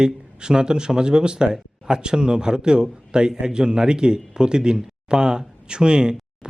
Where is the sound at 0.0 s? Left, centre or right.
Right.